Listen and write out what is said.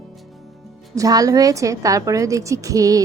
ঝাল হয়েছে, তারপরেও দেখছি খেয়ে।